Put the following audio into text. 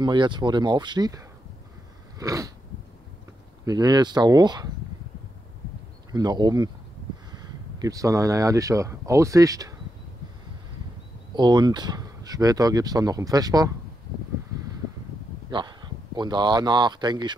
Wir jetzt vor dem Aufstieg. Wir gehen jetzt da hoch. Und da oben gibt es dann eine herrliche Aussicht. Und später gibt es dann noch ein Vesper. Ja, und danach denke ich